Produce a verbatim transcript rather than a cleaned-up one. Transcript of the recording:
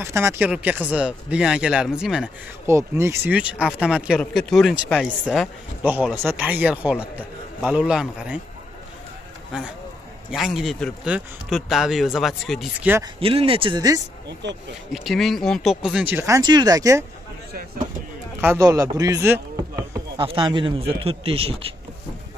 Avtomat korobka qiziq degan akalarimizga mana. Xo'p, Nexia uch avtomat korobka to'rtinchi paytda, xudo xolasa tayyor holatda. Balonlarni qarang. Mana yangidek turibdi. To'rtta avio заводской diska. Yili necha dedingiz? o'n to'qqiz. ikki ming o'n to'qqizinchi yil. Qancha yurdi aka? Qadrdonlar, bir yuz avtomobilimizda to'rtta eshik.